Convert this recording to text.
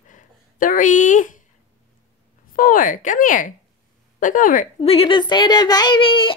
3, 4. Come here. Look over. Look at the stand-up baby.